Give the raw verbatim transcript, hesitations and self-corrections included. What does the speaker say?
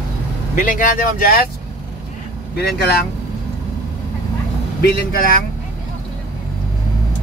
Bilhin ka natin, Ma'am Jess? Bilhin ka lang? Bilhin ka lang?